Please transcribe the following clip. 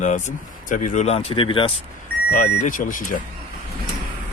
Lazım. Tabii rölantide biraz haliyle çalışacak.